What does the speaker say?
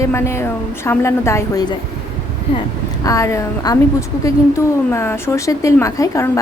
মানে সামলানো দায় হয়ে যায়। হ্যাঁ, আর আমি পুচকুকে কিন্তু সর্ষের তেল মাখাই, কারণ।